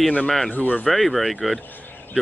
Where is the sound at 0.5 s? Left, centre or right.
Left.